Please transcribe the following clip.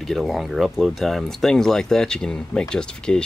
To get a longer upload time, things like that. You can make justification.